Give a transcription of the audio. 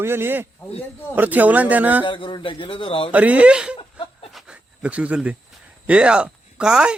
ये. अरे ठेवला ना त्यानं. करून टाकेल तो राहू. अरे लक्ष उचल दे. हे काय?